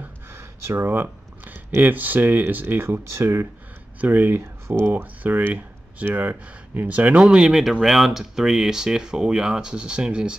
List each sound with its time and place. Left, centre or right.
0.3 s a sound: right
1.8 s speech: right
3.1 s speech: right
4.0 s speech: right
4.6 s speech: right
4.9 s speech: right
7.2 s speech: centre
7.8 s speech: centre